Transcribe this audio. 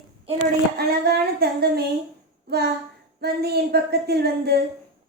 என்னுடைய அழகான தங்கமே, வா, வந்து என் பக்கத்தில் வந்து.